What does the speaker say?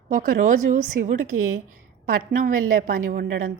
ఒకరోజు శివుడికి పట్నం వెళ్ళే పని ఉండడంతో.